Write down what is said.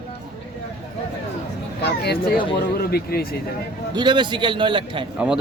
কালকে এর থেকে বড় গরু বিক্রি হয়েছে এই জায়গায়। দুইটা বেশি কাল 9 লাখ টাকা। আমাদের।